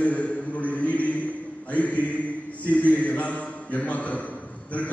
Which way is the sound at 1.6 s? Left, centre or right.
Left.